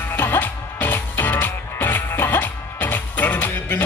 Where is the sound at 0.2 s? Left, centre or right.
Left.